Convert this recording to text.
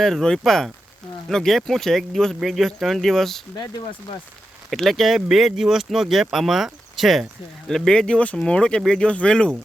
રોપા નો gap શું છે? એક દિવસ, 2 દિવસ, 3 દિવસ? 2 દિવસ બસ. એટલે કે 2 દિવસનો ગેપ આમાં છે. એટલે 2 દિવસ મોડું કે 2 દિવસ વહેલું.